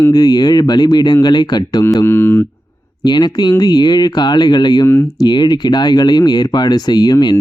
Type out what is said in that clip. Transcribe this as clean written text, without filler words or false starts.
இங்கு 7 பலிபீடங்களை கட்டும். எனக்கு இங்கு 7 காளைகளையும் 7 கிடாய்களையும் ஏற்பாடு செய்யும்.